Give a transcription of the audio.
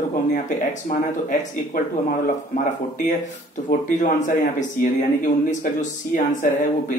को हमने यहाँ पे x माना है, तो x equal to हमारा 40 है, तो 40 जो आंसर है यहाँ पे सी है, यानी कि 19 का जो सी आंसर है वो।